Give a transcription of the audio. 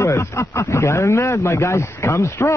I gotta admit, my guy comes strong.